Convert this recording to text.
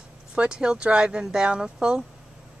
Foothill Drive in Bountiful.